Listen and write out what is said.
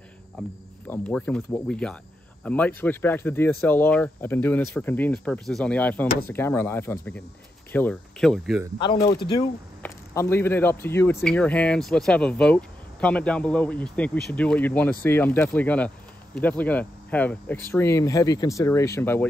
I'm working with what we got. I might switch back to the DSLR. I've been doing this for convenience purposes on the iPhone. Plus the camera on the iPhone's been getting killer, killer good. I don't know what to do. I'm leaving it up to you. It's in your hands. Let's have a vote. Comment down below what you think we should do, what you'd want to see. You're definitely gonna have extreme heavy consideration by what